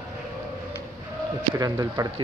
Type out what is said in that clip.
Esperando el partido.